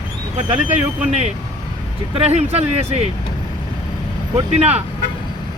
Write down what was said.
ఒక దళిత యువకుణ్ణి చిత్రహింసలు చేసి కొట్టిన.